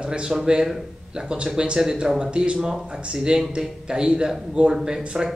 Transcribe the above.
Resolver las consecuencias de traumatismo, accidente, caída, golpe, fractura.